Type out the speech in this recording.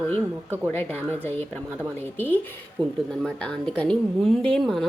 మొక్క కూడా డ్యామేజ్ అయ్యే ప్రమాదం అనేది ఉంటుందన్నమాట. అందుకని ముందే మనం